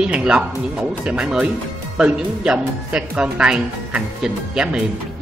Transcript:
Hàng loạt những mẫu xe máy mới, từ những dòng xe con tay hành trình giá mềm.